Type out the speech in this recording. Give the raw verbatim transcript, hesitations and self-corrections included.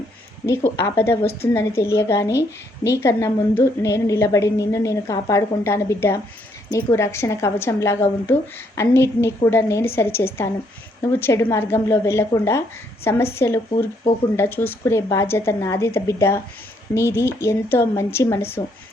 నీకు ఆపద వస్తుందని తెలియగానే నీకన్నా ముందు నేను నిలబడి నిన్ను నేను కాపాడుకుంటాను బిడ్డ. నీకు రక్షణ కవచంలాగా ఉంటూ అన్నిటినీ కూడా నేను సరిచేస్తాను. నువ్వు చెడు మార్గంలో వెళ్లకుండా, సమస్యలు కూరుకుపోకుండా చూసుకునే బాధ్యత నాది బిడ్డ. నీది ఎంతో మంచి మనసు.